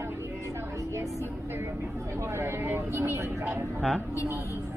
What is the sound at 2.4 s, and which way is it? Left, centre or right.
Vehicle, right.